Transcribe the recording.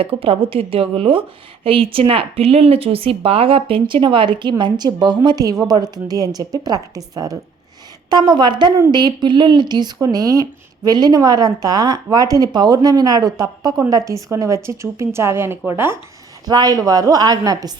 ప్రభుత్వ ఉద్యోగులు ఇచ్చిన పిల్లుల్ని చూసి బాగా పెంచిన వారికి మంచి బహుమతి ఇవ్వబడుతుంది అని చెప్పి ప్రకటిస్తారు. తమ వద్ద నుండి పిల్లుల్ని తీసుకుని వెళ్ళిన వారంతా వాటిని పౌర్ణమి నాడు తప్పకుండా తీసుకొని వచ్చి చూపించాలి అని కూడా రాయలు వారు ఆజ్ఞాపిస్తారు.